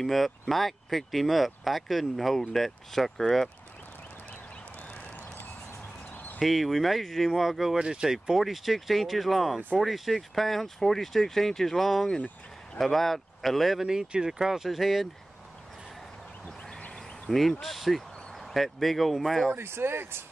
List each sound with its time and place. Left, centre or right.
0.0 s speech: centre
4.8 s a sound: left
6.4 s speech: centre
8.4 s speech: centre
13.8 s speech: centre
16.4 s vehicle: centre
16.9 s speech: centre
19.5 s speech: right